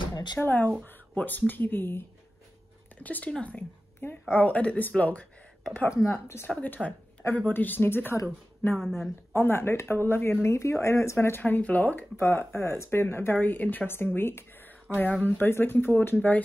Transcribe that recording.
Gonna chill out, watch some TV, just do nothing, you know? I'll edit this vlog, but apart from that, just have a good time. Everybody just needs a cuddle now and then. On that note, I will love you and leave you. I know it's been a tiny vlog, but it's been a very interesting week. I am both looking forward and very